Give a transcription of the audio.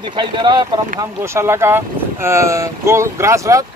दिखाई दे रहा है परमधाम गौशाला का गो ग्रास रथ।